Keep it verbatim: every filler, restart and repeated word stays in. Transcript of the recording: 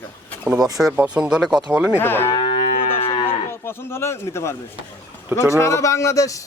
কোনো দর্শকের পছন্দ হলে কথা বলে নিতে পারবে। কোনো দর্শক ভাইয়ের প- পছন্দ হলে নিতে পারবে। এবং তো চলুন। সারা বাংলাদেশ।